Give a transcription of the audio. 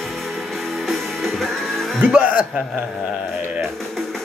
Goodbye!